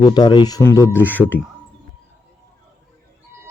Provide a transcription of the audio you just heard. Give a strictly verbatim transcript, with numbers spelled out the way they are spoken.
তার এই সুন্দর দৃশ্যটি।